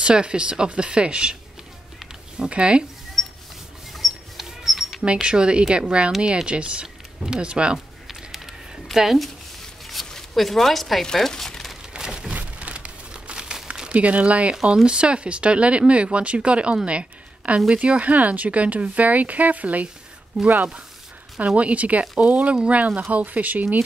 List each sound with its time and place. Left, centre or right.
0.0 s speech: right
2.3 s speech: right
3.2 s a sound: centre
5.0 s speech: right
8.1 s a sound: centre
8.9 s a woman's voice: centre
10.1 s speech: centre
11.1 s crumpling: centre
11.9 s a sound: centre
12.5 s crumpling: right
13.9 s speech: right